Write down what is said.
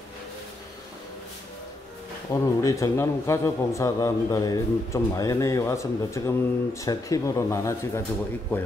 오늘 우리 정나눔 가족봉사단들이 좀 많이 왔습니다. 지금 세 팀으로 나눠져 가지고 있고요.